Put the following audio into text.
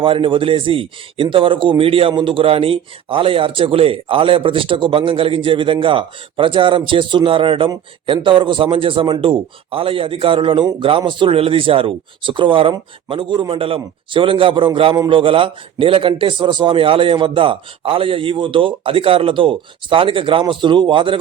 వారిని వదిలేసి ఇంతవరకు మీడియా ముందుకు రాని ఆలయ అర్చకులే ఆలయ ప్రతిష్టకు భంగం కలిగించే విధంగా ప్రచారం చేస్తున్నారనడం ఎంతవరకు సమంజసమంటూ ఆలయ అధికారులను గ్రామస్తులు నిలదీశారు. శుక్రవారం మణుగూరు మండలం శివలింగాపురం గ్రామంలో గల నీలకంఠేశ్వర స్వామి ఆలయం వద్ద ఆలయ ఈవోతో, అధికారులతో స్థానిక గ్రామస్తులు వాదనకు.